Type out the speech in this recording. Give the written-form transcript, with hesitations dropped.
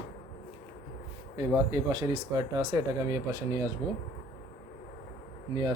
এবার এ পাশের স্কোয়ারটা আছে, এটাকে আমি এ পাশে নিয়ে আসবো। নিয়ে।